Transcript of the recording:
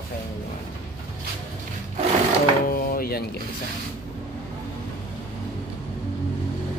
Sa inyo. So, yan guys.